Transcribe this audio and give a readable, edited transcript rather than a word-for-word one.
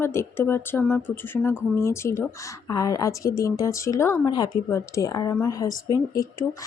দেখতে পাচ্ছ আমার পুচুসোনা ঘুমিয়েছিল। আর আজকে দিনটা ছিল আমার হ্যাপি বার্থডে। আর আমার হাজব্যান্ড একটু